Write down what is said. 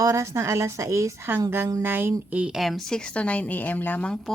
Oras ng alas 6 hanggang 9 a.m. 6 to 9 a.m. lamang po.